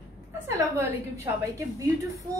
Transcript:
আসসালামু আলাইকুম সবাইকে। বিউটিফুল।